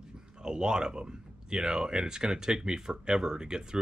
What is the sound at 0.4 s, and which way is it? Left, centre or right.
Speech, centre.